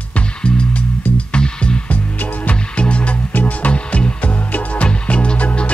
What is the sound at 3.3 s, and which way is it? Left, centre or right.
Music, left.